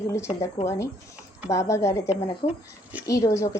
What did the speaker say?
దిగులు చెందకు అని బాబా గారైతే మనకు ఈరోజు ఒక.